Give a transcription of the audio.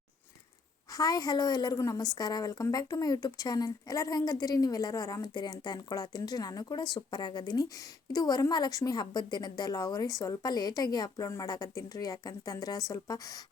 Hi, hello, ಎಲ್ಲರಿಗೂ ನಮಸ್ಕಾರ. Welcome back to my YouTube channel. ಎಲ್ಲರೂ ಹೆಂಗತ್ತೀರಿ? ನೀವೆಲ್ಲರೂ ಆರಾಮತ್ತೀರಿ ಅಂತ ಅನ್ಕೊಳತ್ತೀನಿ ರೀ. ನಾನು ಕೂಡ ಸೂಪರ್ ಆಗದೀನಿ. ಇದು ವರಮಹಾಲಕ್ಷ್ಮಿ ಹಬ್ಬದ ದಿನದ ಲಾಗ್ ರೀ. ಸ್ವಲ್ಪ ಲೇಟಾಗಿ ಅಪ್ಲೋಡ್ ಮಾಡಾಕತ್ತೀನಿ ರೀ. ಯಾಕಂತಂದ್ರೆ ಸ್ವಲ್ಪ.